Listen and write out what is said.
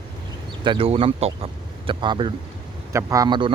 จะดูน้ำตกครับ จะพามาดู